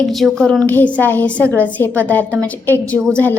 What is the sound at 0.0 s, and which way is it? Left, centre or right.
A woman's voice, centre.